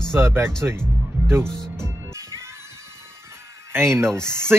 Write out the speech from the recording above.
Sub back to you. Deuce. Ain't no C.